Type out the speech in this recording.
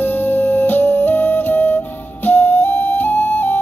(no speech)